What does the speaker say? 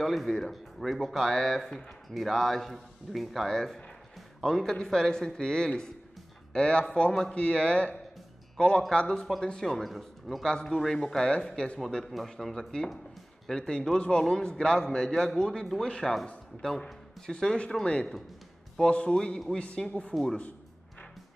Oliveira, Rainbow KF, Mirage, Dream KF. A única diferença entre eles é a forma que é colocada os potenciômetros. No caso do Rainbow KF, que é esse modelo que nós estamos aqui, ele tem dois volumes, grave, médio e agudo, e duas chaves. Então, se o seu instrumento possui os 5 furos